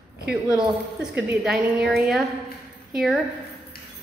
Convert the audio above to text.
Cute little, this could be a dining area here.